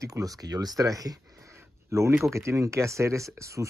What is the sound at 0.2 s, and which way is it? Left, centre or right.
Speech, right.